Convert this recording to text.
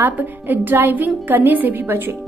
आप ड्राइविंग करने से भी बचें।